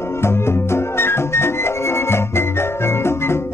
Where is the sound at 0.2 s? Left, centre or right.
Left.